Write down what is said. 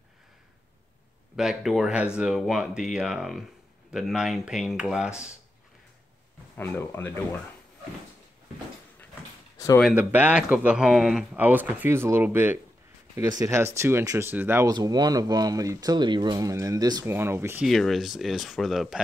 Back door has the 9 pane glass on the door. So in the back of the home, I was confused a little bit because it has two entrances. That was one of them, a utility room, and then this one over here is for the